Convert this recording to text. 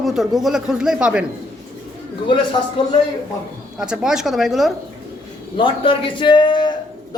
কবুতর গুগলে খুঁজলেই পাবেন। গুগলে সার্চ করলেই পাবে। আচ্ছা, বয়স কত ভাই এগুলোর? নটটার গেছে।